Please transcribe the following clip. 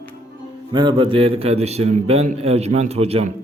Merhaba değerli kardeşlerim, ben Ercüment Hocam.